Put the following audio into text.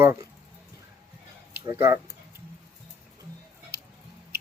แล้วก็